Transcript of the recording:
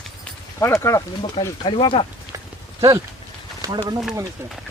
काढा काढा लिंब खाली खाली वाका. चल. माझ्याकडे नको कोणीच.